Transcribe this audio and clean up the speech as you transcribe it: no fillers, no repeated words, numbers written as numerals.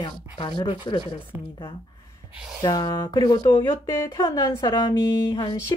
반으로 줄어들었습니다. 자, 그리고 또 요때 태어난 사람이 한